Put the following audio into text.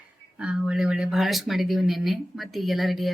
ಒಳ್ಳೆ ಒಳ್ಳೆ ಭಾಳಷ್ಟು ಮಾಡಿದ್ದೀವಿ ನಿನ್ನೆ. ಮತ್ತು ಈಗೆಲ್ಲ ರೆಡಿ.